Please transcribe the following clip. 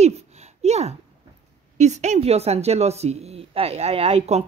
If, yeah, it's envious and jealousy. I concur.